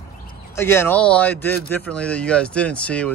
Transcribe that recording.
Again, all I did differently that you guys didn't see was